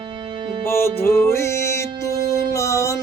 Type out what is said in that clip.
বধুই তুলন।